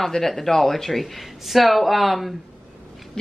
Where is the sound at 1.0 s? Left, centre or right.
Centre.